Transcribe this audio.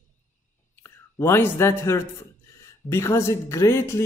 Why is that hurtful? Because it greatly